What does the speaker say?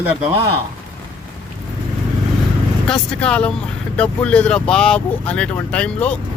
బయలుదేరదామా? కష్టకాలం, డబ్బులు లేదురా బాబు అనేటువంటి టైంలో.